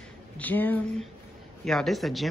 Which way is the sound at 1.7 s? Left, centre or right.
Centre.